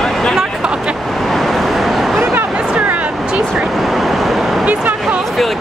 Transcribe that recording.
You're not cold. Okay. What about Mr. G-string? He's not cold? He's feeling